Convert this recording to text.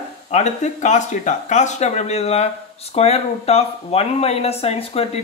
அடுத்து cos theta. Cos theta எப்படி எழுதலாம்? Square root of 1 minus sine square.